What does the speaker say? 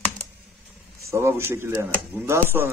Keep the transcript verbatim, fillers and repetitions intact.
Soba bu şekilde yanar. Bundan sonra